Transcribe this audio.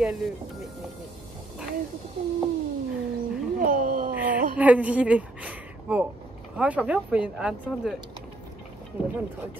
Il y a le. Mais. La ville est. Bon, moi je vois bien on fait une sorte de. On va faire une.